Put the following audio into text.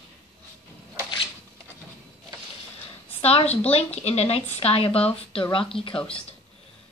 Stars blink in the night sky above the rocky coast.